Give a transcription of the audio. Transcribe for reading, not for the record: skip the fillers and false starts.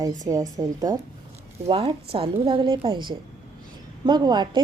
जायचे असेल तर वाट चालू लागले पाहिजे. मग वाटे.